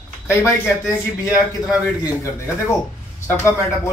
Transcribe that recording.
कई भाई कहते हैं कि भैया कितना वेट गेन कर देगा। देखो सबका मेटाबॉलिज्म।